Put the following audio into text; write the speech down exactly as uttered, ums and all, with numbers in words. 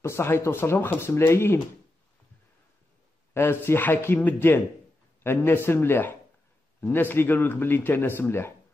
بصح هي توصلهم خمس ملايين. السي حكيم مدان، الناس الملاح، الناس اللي قالوا لك باللي انت ناس ملاح.